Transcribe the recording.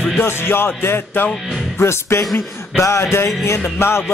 For those of y'all that don't respect me, by the end of my